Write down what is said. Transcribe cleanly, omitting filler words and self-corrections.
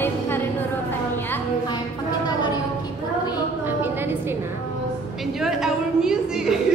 I'm Karin Nurul Fania. I'm Fakita Nuryuki Putri. I'm Indah Nisrina. Enjoy our music.